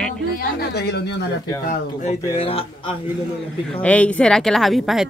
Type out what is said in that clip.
Este gilo ni una le ha picado. Ey, de veras, a Gilo no le ha picado. Ey, ¿será que las avispas se